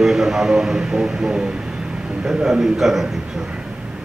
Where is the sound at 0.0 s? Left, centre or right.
Centre.